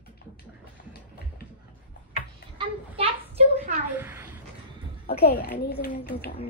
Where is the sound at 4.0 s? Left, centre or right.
Centre.